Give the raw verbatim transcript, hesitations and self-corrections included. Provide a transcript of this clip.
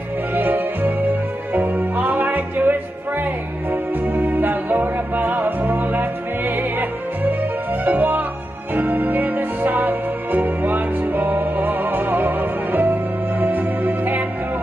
All I do is pray the Lord above will let me walk in the sun once more. Can't go.